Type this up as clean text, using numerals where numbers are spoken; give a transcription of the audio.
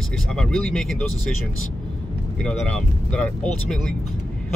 Am I really making those decisions, you know, that are ultimately